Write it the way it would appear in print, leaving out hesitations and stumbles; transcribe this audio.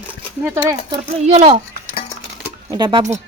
নে তোরে, তোর ইয়ে লো। এটা বাবু।